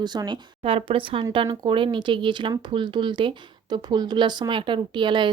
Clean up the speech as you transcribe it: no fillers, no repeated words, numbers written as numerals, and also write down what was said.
টিউশনে। তারপরে স্নান টান করে নিচে গিয়েছিলাম ফুল তুলতে। তো ফুল তোলার সময় একটা রুটিওয়ালা।